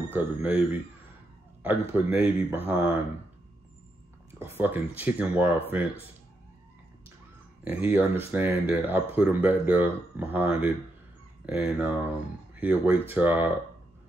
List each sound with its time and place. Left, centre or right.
0.1 s speech: centre
1.6 s speech: centre
4.4 s speech: centre
7.6 s speech: centre
10.4 s speech: left
11.4 s speech: centre